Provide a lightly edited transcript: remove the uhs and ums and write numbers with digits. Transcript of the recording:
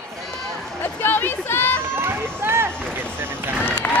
Let's go, Issa! You'll get 7 times.